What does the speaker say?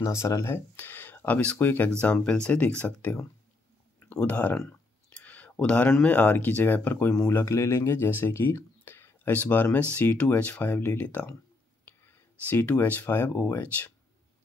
इतना सरल है। अब इसको एक एग्जाम्पल से देख सकते हो। उदाहरण में आर की जगह पर कोई मूलक ले लेंगे, जैसे कि इस बार मैं C2H5 ले लेता हूँ, C2H5OH।